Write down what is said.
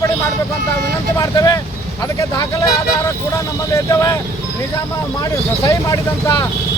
ಮಾಡಬೇಕು ಅಂತ ವಿನಂತಿ ಮಾಡ್ತೇವೆ. ಅದಕ್ಕೆ ದಾಖಲೆ ಆಧಾರ ಕೂಡ ನಮ್ಮಲ್ಲಿ ಇದ್ದೇವೆ. ನಿಜಾಮ ಮಾಡಿ ಸಹಿ ಮಾಡಿದಂಥ.